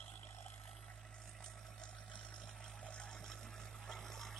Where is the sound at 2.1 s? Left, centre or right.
Left.